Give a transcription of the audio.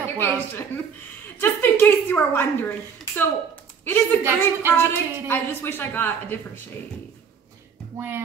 Education. Just in case you are wondering. So it is a great product. I just wish I got a different shade. Wow.